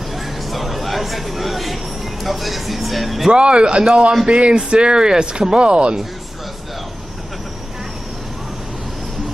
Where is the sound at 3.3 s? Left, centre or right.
Right.